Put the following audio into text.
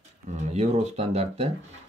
Yevro standartda.